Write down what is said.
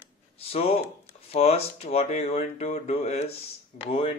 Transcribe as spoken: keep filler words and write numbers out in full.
So first what we're going to do is go in.